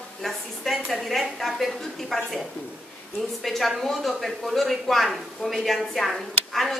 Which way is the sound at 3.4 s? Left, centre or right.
Centre.